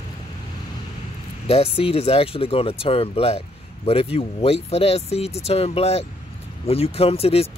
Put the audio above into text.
That seed is actually going to turn black. But if you wait for that seed to turn black, when you come to this